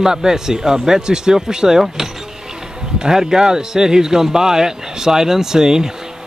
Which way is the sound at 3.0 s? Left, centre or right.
Right.